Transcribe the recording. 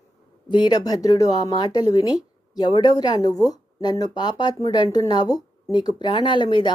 వీరభద్రుడు ఆ మాటలు విని, ఎవడవురా నువ్వు? నన్ను పాపాత్ముడంటున్నావు? నీకు ప్రాణాల మీద